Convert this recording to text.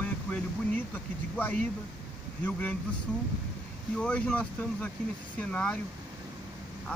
Coelho Bonito, aqui de Guaíba, Rio Grande do Sul. E hoje nós estamos aqui nesse cenário.